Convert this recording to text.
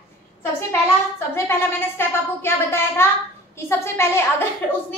सबसे पहला मैंने स्टेप आपको क्या बताया था कि सबसे पहले अगर उसने